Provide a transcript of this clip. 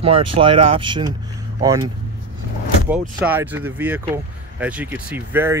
SmartSlide option on both sides of the vehicle. As you can see, very